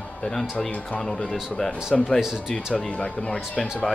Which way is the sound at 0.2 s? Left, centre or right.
Centre.